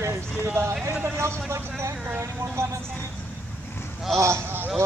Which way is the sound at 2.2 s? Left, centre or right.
Right.